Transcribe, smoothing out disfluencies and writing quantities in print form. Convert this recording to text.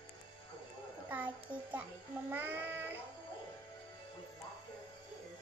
Kaki Kak Mama.